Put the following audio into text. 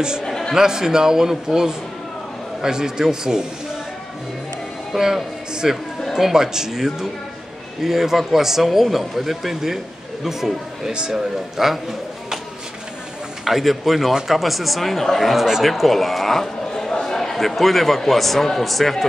Na final ou no pouso, a gente tem o fogo para ser combatido e a evacuação ou não, vai depender do fogo. Esse é legal. Tá? Aí depois não acaba a sessão aí não. A gente vai decolar, depois da evacuação, conserta.